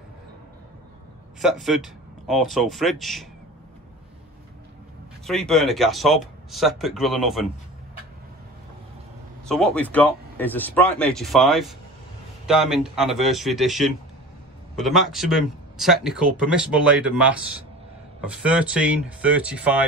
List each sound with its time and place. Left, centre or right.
1.4 s speech: centre
5.2 s speech: centre
9.5 s speech: centre